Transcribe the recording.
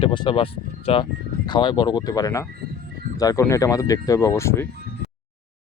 বস্তা বাচ্চা খাওয়ায় বড় করতে পারে না, যার কারণে এটা আমাদের দেখতে হবে অবশ্যই।